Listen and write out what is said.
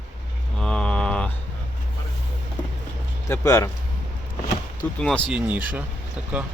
Тепер тут у нас є ніша така.